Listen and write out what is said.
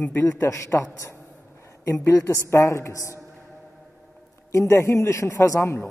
Im Bild der Stadt, im Bild des Berges, in der himmlischen Versammlung.